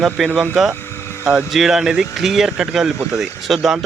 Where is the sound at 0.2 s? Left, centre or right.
Centre.